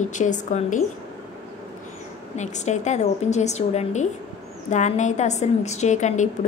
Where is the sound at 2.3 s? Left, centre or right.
Left.